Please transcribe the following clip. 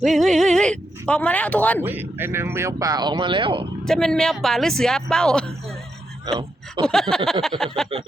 เฮ้ยเฮ้ยเฮ้ยเฮ้ยออกมาแล้วทุกคน อุ้ยไอ้นางแมวป่าออกมาแล้ว จะเป็นแมวป่าหรือเสือเป้า เอา